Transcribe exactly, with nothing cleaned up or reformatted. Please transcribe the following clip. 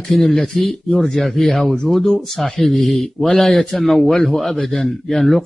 التي يرجى فيها وجود صاحبه، ولا يتموله أبدا، لأن.